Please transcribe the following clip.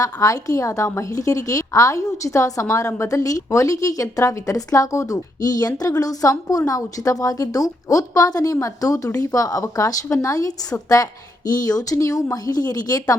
ಆಯ್ಕೆಯಾದ ಮಹಿಳೆಯರಿಗೆ ಆಯೋಜಿತ ಸಮಾರಂಭದಲ್ಲಿ ಹೊಲಿಗೆ ಯಂತ್ರ ವಿತರಿಸಲಾಗುವುದು. ಈ ಯಂತ್ರಗಳು ಸಂಪೂರ್ಣ ಉಚಿತವಾಗಿದ್ದು, ಉತ್ಪಾದನೆ ಮತ್ತು ದುಡಿಯುವ ಅವಕಾಶವನ್ನ ಹೆಚ್ಚಿಸುತ್ತೆ. ಈ ಯೋಜನೆಯು ಮಹಿಳೆಯರಿಗೆ ತಮ್ಮ